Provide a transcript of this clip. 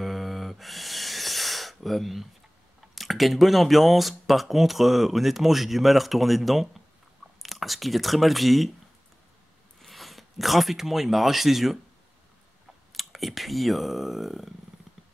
Qui a une bonne ambiance. Par contre, honnêtement, j'ai du mal à retourner dedans parce qu'il est très mal vieilli. Graphiquement, il m'arrache les yeux. Et puis,